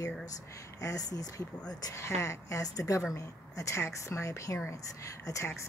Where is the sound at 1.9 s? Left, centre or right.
Left.